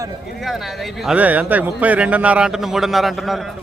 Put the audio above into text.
అదే ఎంత? 32.5 అంటున్నారు, 3.5 అంటున్నారు.